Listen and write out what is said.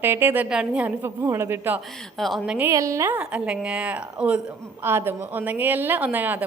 Rotate ചെയ്തിട്ടാണ് ഞാനിപ്പോൾ പോണത് കേട്ടോ. ഒന്നെങ്കിൽ എല്ല അല്ലെങ്കിൽ ആദം, ഒന്നെങ്കിൽ എല്ല ഒന്നെങ്കിൽ ആദം.